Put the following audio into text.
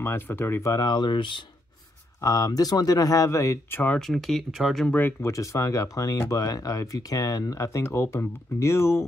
Mine's for $35. This one didn't have a charging brick, which is fine. Got plenty, but if you can, I think open new.